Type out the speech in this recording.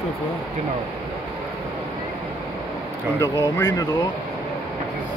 Genau. Und der Rahmen hinten dran? Das ist